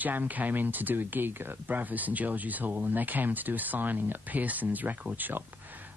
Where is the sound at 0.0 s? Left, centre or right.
Right.